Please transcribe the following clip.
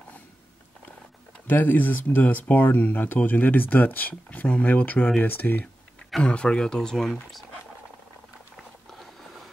That is the Spartan, I told you, that is Dutch from Halo 3 ODST. I forgot those ones.